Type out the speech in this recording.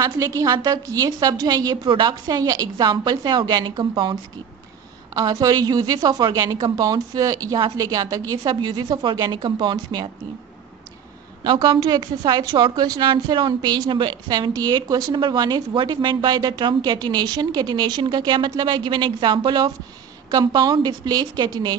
से लेके यहाँ तक ये सब जो है ये प्रोडक्ट्स हैं या एग्जाम्पल्स हैं ऑर्गेनिक कंपाउंड्स की, sorry uses of organic compounds. यहाँ से लेके यहाँ तक ये सब uses of organic compounds में आती हैं। Now come to exercise short question answer on page number 78. Question number 1 is what is meant by the term catenation? Catenation का क्या मतलब है? Give an example of compound displays catenation.